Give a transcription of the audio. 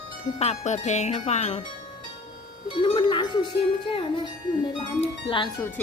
พี่ปาเปิดเพลงให้ฟัง นี่มันร้านซูชิไม่ใช่เหรอเนี่ยอยู่ในร้านเนี่ย ร้านซูชิ